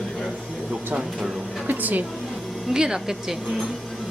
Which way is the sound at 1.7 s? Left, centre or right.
Right.